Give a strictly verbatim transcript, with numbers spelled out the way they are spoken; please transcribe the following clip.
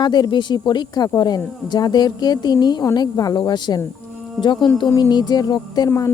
তাদের বেশি পরীক্ষা করেন যাদেরকে তিনি অনেক ভালোবাসেন। যখন তুমি নিজের রক্তের মানুষ।